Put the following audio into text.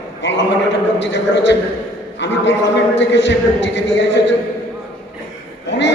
পার্লামেন্টে একটা বক্তৃতা করেছেন, আমি পার্লামেন্ট থেকে সে বক্তৃতা নিয়ে এসেছি। অনেক।